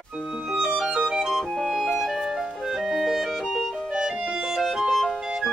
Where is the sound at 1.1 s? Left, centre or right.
Centre.